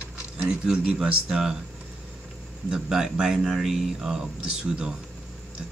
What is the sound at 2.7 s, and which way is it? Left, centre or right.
Speech, centre.